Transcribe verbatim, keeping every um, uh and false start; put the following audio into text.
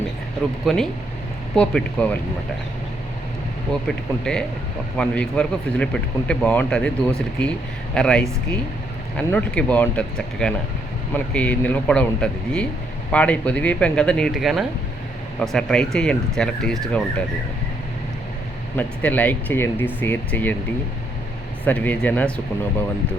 రుబ్బుకొని పోపు పెట్టుకోవాలన్నమాట. పోపు పెట్టుకుంటే ఒక వన్ వీక్ వరకు ఫ్రిడ్జ్లో పెట్టుకుంటే బాగుంటుంది. దోశలకి, రైస్కి, అన్నిటికీ బాగుంటుంది. చక్కగాన మనకి నిల్వ కూడా ఉంటుంది. ఇది పాడైపోదు. వేపాం కదా నీట్గాన. ఒకసారి ట్రై చేయండి, చాలా టేస్ట్గా ఉంటుంది. నచ్చితే లైక్ చేయండి, షేర్ చేయండి. సర్వే జన సుఖినో భవంతు.